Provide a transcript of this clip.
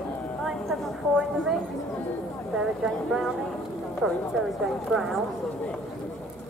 974 in the ring, Sarah Jane Browning, sorry, Sarah Jane Brown.